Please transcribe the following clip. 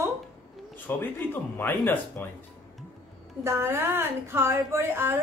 সবেতেই তো minus point. দাঁড়ান, খাওয়ার পরে আরো।